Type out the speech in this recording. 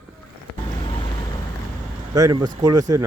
വരുമ്പോൾ school bus വരുന്ന.